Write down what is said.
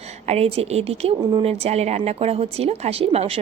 আর এই যে এদিকে উনুনের জালে রান্না করা হচ্ছিল খাসির মাংস।